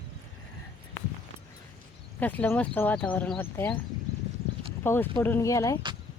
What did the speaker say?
कसलं मस्त वातावरण वाटतंय हा. पाऊस पडून गेलाय.